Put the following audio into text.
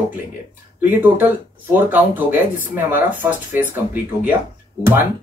रोक लेंगे। तो ये टोटल 4 काउंट हो गए जिसमें हमारा first phase complete हो गया। 1।